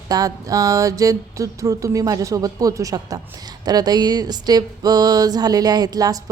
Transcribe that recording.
जे थ्रू तुम्ही माझ्यासोबत पोचू शकता. तर आता ही स्टेप झालेले आहेत लास्ट.